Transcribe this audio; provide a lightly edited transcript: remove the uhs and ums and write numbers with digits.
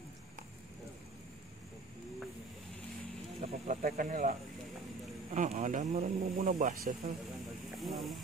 Dapat praktekan lah. Oh, ada meureun bumbuna baseuh.